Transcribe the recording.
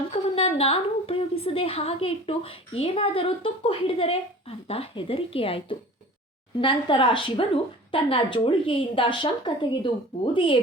ಶಂಖವನ್ನು ನಾನು ಉಪಯೋಗಿಸದೆ ಹಾಗೆ ಇಟ್ಟು ಏನಾದರೂ ತುಕ್ಕು ಹಿಡಿದರೆ ಅಂತ ಹೆದರಿಕೆಯಾಯಿತು. ನಂತರ ಶಿವನು ತನ್ನ ಜೋಳಿಗೆಯಿಂದ ಶಂಖ ತೆಗೆದು ಊದಿಯೇ.